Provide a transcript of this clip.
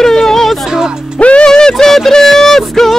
Тряска, вулиця Тряска.